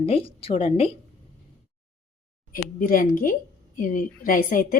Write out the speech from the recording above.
చూడండి, ఎగ్ బిర్యానీకి ఇవి రైస్ అయితే.